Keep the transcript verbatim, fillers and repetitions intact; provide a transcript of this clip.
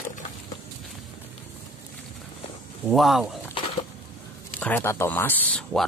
Wow, kereta Thomas warna.